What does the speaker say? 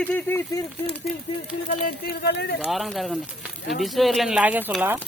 దూరం జరగండి. ఈ డిష్ వైర్లని లాగేసుల్లా.